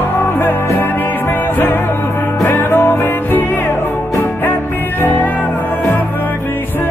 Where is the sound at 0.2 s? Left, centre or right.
Left.